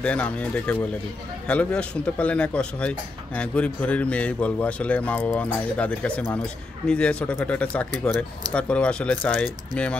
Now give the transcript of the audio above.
দেন, আমি ডেকে বলে দিই। হ্যালো ভিউয়ার্স, শুনতে পারলেন এক অসহায় গরিব ঘরের মেয়েই বলবো, আসলে মা বাবা নাই, দাদির কাছে মানুষ, নিজে ছোটোখাটো একটা চাকরি করে, তারপরেও আসলে চাই মেয়ে।